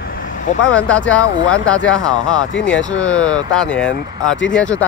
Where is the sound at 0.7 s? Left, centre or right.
Centre.